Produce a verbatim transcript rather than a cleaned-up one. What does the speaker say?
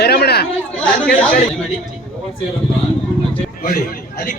ರಮಣ, ನೋಡಿ, ಅದಕ್ಕೆ.